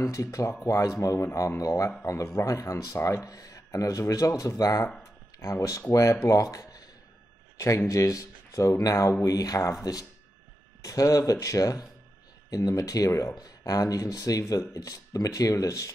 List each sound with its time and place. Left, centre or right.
0.0 s a man's voice: left
10.8 s speech: left